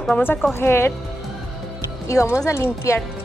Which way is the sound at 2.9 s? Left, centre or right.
Left.